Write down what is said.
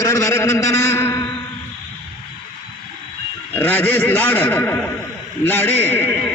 धारक म्हणताना राजेश लाडे.